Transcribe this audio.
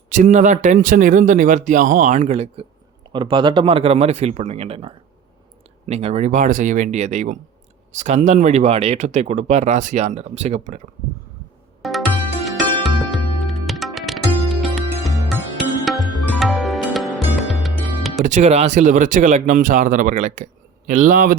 சின்னதாக டென்ஷன் இருந்து நிவர்த்தியாகும் ஆண்களுக்கு. ஒரு பதட்டமாக இருக்கிற மாதிரி ஃபீல் பண்ணுவீங்க இன்றைய நாள். நீங்கள் வழிபாடு செய்ய வேண்டிய தெய்வம் ஸ்கந்தன் வழிபாடு ஏற்றத்தை கொடுப்பார். ராசியா நிறம் சிகப்பு நிறம். விருச்சிக ராசியில் விருச்சிக லக்னம் சார்ந்தவர்களுக்கு எல்லா